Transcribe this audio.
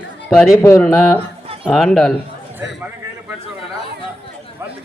Paripoorna, Andal.